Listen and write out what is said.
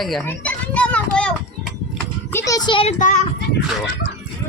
ગયા છે. જો.